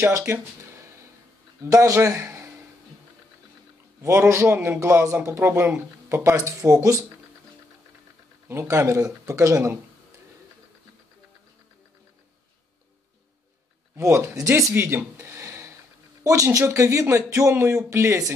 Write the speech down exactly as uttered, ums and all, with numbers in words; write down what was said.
Чашки. Даже вооруженным глазом попробуем попасть в фокус. Ну, камера, покажи нам. Вот, здесь видим. Очень четко видно темную плесень.